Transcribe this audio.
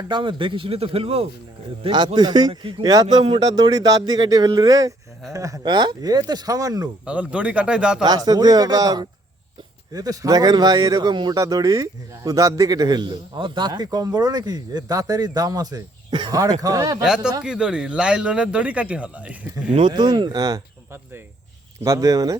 আমি দেখে শুনে তো ফেলবো। আর তুই এত মোটা দড়ি দাঁত দিয়ে কেটে ফেললি রে। হ্যাঁ, এ তো সামান্য। পাগল দড়ি কাটাই দাঁত। আস্তে দিয়ে বাপ। এ তো দেখেন ভাই, এরকম মোটা দড়ি ও দাঁত দিয়ে কেটে ফেললো। আমার দাঁত কি কম বড় নাকি? এ দাঁতেরই দাম আছে, হাড় খাওয়া। এত কি দড়ি, লাইলনের দড়ি কাটি হলাই। নতুন, হ্যাঁ বাদ দে মানে।